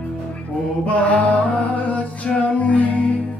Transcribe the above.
おばあちゃんに。